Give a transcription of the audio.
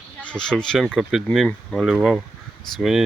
Що Шевченко під ним малював свої.